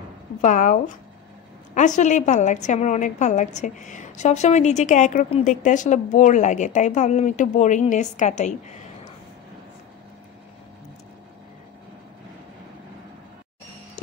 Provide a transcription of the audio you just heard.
Wow, আসলেই ভাল লাগছে, আমার অনেক ভাল লাগছে। সবসময় নিজেকে একরকম দেখতে আসলে বোর লাগে, তাই ভাবলাম একটু বোরিংনেস কাটাই।